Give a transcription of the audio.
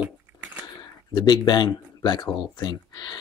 The Big Bang black hole thing.